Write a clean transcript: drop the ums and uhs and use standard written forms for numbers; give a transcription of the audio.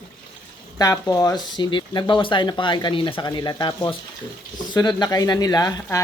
Tapos, hindi nagbawas tayo ng pakain kanina sa kanila. Tapos, sunod na kainan nila.